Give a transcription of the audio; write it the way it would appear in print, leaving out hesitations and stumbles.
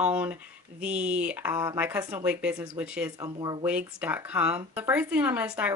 Own the my custom wig business, which is amourwigs.com. The first thing I'm going to start